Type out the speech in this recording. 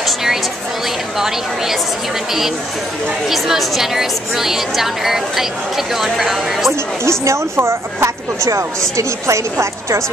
Dictionary to fully embody who he is as a human being. He's the most generous, brilliant, down to earth. I could go on for hours. Well, he's known for practical jokes. Did he play any practical jokes?